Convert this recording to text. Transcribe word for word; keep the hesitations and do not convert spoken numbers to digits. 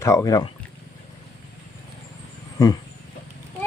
เฒ่าพี่น้อง อืม